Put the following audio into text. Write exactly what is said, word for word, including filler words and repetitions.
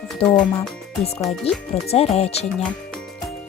вдома і складіть про це речення.